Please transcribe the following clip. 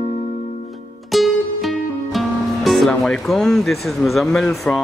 Assalamu alaikum, this is Muzammil from